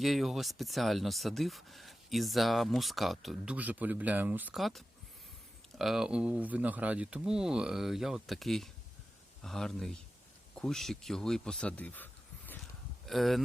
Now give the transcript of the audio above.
Я його спеціально садив із-за мускату. Дуже полюбляю мускат у винограді, тому я от такий гарний кущик його і посадив.